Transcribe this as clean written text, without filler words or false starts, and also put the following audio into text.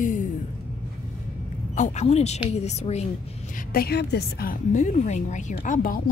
Oh, I wanted to show you this ring. They have this mood ring right here. I bought one.